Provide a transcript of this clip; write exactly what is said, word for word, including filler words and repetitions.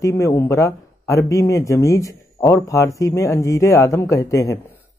में उम्बरा, अरबी में जमीज और फारसी में अंजीर आदम कहते हैं।